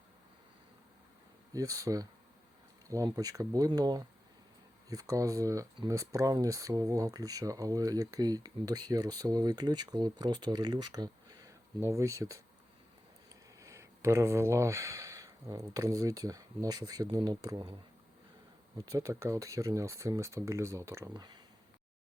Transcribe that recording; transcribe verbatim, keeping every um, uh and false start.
І все. Лампочка блимнула і вказує несправність силового ключа. Але який до херу силовий ключ, коли просто релюшка на вихід перевела е, у транзиті нашу вхідну напругу. Оце така от херня з цими стабілізаторами.